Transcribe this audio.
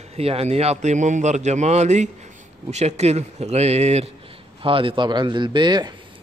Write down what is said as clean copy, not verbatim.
يعني يعطي منظر جمالي وشكل غير. هذه طبعا للبيع.